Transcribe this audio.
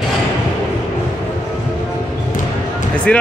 Estira.